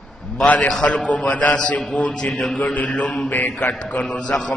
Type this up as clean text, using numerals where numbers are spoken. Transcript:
بعضې خلکو به داسې کو چې د ګړي لوم به یې کټ کړ، نو زخم.